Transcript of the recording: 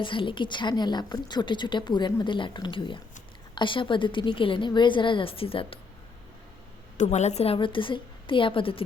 झाले की छान याला आपण छोट्या छोट्या पुऱ्यांमध्ये लाटून घेऊया. अशा पद्धतीने केल्याने वेळ जरा जास्ती जातो. तुम्हाला जर आवडत असेल तर या पद्धतीने.